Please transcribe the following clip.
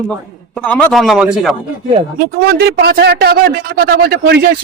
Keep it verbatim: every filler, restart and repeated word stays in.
তবে আমরা ধর্ণা মঞ্চে যাবো। মুখ্যমন্ত্রী পাঁচ হাজার টাকা করে দেওয়ার কথা বলছে পরিযায়ী।